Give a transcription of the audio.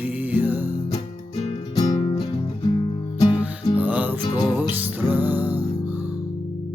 А в кого страх.